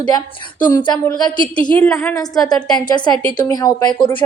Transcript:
द्या, तुमचा मुलगा कितीही लहान असला तर त्यांच्यासाठी तुम्ही हा उपाय करू शकता.